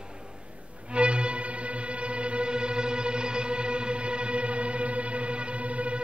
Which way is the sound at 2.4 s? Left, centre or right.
Right.